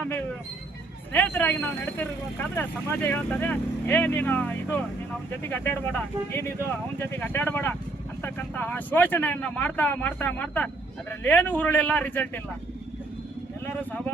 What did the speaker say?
ಸ್ನೇಹಿತರಾಗಿ ನಾವು ನಡೀತಿರ್ಬೇಕಾದ್ರೆ ಸಮಾಜ ಹೇಳ್ತದೆ, ಏ ನೀನು ಇದು, ನೀನು ಅವನ ಜೊತೆಗೆ ಅಡ್ಡಾಡಬೇಡ, ನೀನಿದು ಅವನ ಜೊತೆಗೆ ಅಡ್ಡಾಡಬೇಡ ಅಂತಕ್ಕಂತಹ ಶೋಷಣೆಯನ್ನು ಮಾಡ್ತಾ ಮಾಡ್ತಾ ಮಾಡ್ತಾ ಅದರಲ್ಲೇನು ಹುರುಳಿಲ್ಲ, ರಿಸಲ್ಟ್ ಇಲ್ಲ. ಎಲ್ಲರೂ.